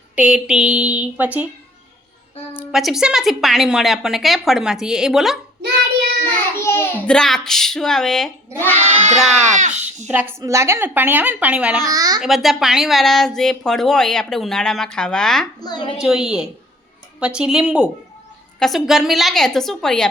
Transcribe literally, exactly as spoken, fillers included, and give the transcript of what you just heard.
ટેટી. પછી પછી શેમાંથી પાણી મળે આપણને? કયા ફળમાંથી એ બોલો. દ્રાક્ષ. શું આવે? દ્રાક્ષ. દ્રાક્ષ લાગે ને, પાણી આવે ને પાણીવાળા, એ બધા પાણીવાળા જે ફળ હોય એ આપણે ઉનાળામાં ખાવા જોઈએ. પછી લીંબુ. કશું ગરમી લાગે તો શું કરીએ?